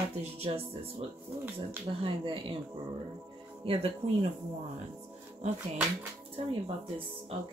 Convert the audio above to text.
This justice. What was it behind that Emperor? Yeah, the Queen of Wands. Okay, tell me about this. Okay.